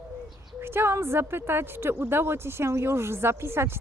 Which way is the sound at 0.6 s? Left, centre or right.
Right.